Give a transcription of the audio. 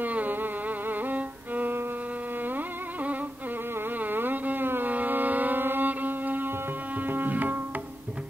(no speech)